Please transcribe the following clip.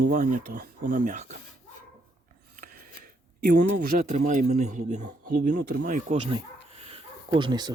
То вона м'яка. І воно вже тримає мене глибину. Глибину тримає кожний.